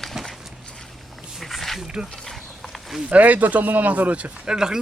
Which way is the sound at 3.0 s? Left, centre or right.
Right.